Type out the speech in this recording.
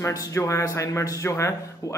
जो हैं, असाइनमेंट्स जो हैं वो।